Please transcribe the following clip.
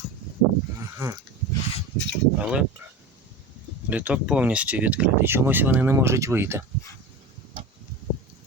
Ага. Але літок повністю відкритий. Чомусь вони не можуть вийти.